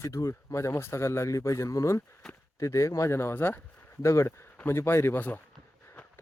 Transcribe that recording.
धूळ माझ्या मस्तकाला लागली पाहिजे म्हणून तिथे एक माझ्या नावाचा दगड म्हणजे पायरी बसवा.